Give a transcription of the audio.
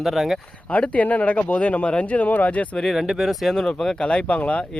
வந்துடுறாங்க. அடுத்து என்ன நடக்க போகுது? நம்ம ரஞ்சிதமும் ராஜேஸ்வரி ரெண்டு பேரும் சேர்ந்து இருப்பாங்க, கலாய்ப்பாங்களா?